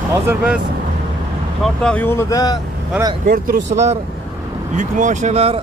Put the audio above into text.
Hozir biz Chortoq yo'lida mana ko'rib turibsizlar, yuk mashinalar.